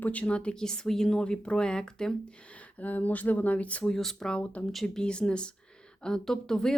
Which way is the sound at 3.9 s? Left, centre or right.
Centre.